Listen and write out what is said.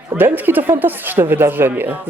Dętki to fantastyczne wydarzenie.